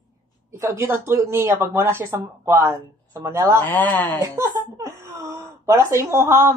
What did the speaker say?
Ikaw gyud ang tuyo niya pag mo na siya sa kuan sa Manila. Yes. Para sa imo ha.